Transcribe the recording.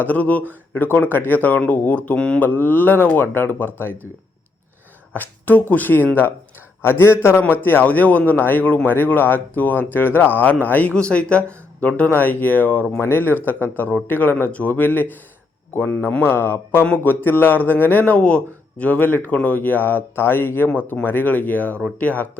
ಅದ್ರದ್ದು ಹಿಡ್ಕೊಂಡು ಕಟ್ಟಿಗೆ ತಗೊಂಡು ಊರು ತುಂಬೆಲ್ಲ ನಾವು ಅಡ್ಡಾಡಿ ಬರ್ತಾಯಿದ್ವಿ ಅಷ್ಟು ಖುಷಿಯಿಂದ. ಅದೇ ಥರ ಮತ್ತು ಯಾವುದೇ ಒಂದು ನಾಯಿಗಳು ಮರಿಗಳು ಹಾಕ್ತು ಅಂತೇಳಿದ್ರೆ ಆ ನಾಯಿಗೂ ಸಹಿತ ದೊಡ್ಡ ನಾಯಿಗೆ ಅವ್ರ ಮನೇಲಿರ್ತಕ್ಕಂಥ ರೊಟ್ಟಿಗಳನ್ನು ಜೋಬಿಯಲ್ಲಿ ನಮ್ಮ ಅಪ್ಪ ಅಮ್ಮಗೆ ಗೊತ್ತಿರ್ಲಾರ್ದಂಗೆನೇ ನಾವು ಜೋಬಿಯಲ್ಲಿ ಇಟ್ಕೊಂಡು ಹೋಗಿ ಆ ತಾಯಿಗೆ ಮತ್ತು ಮರಿಗಳಿಗೆ ರೊಟ್ಟಿ ಹಾಕ್ತಾ.